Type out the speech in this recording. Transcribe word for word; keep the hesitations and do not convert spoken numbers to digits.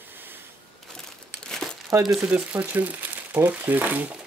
Haideți să desfacem pachetul.